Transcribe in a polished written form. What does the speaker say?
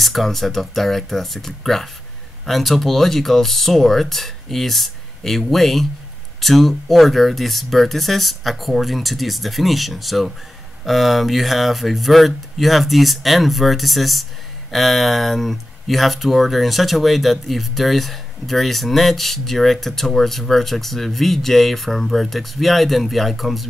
Concept of directed acyclic graph. And topological sort is a way to order these vertices according to this definition. So you have these n vertices, and you have to order in such a way that if there is an edge directed towards vertex Vj from vertex Vi, then Vi comes